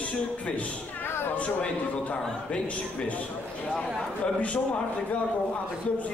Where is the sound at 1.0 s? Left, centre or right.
Left.